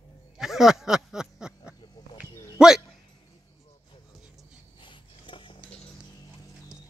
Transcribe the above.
Oui.